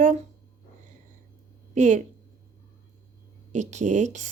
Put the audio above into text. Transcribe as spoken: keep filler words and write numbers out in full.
bir, iki x.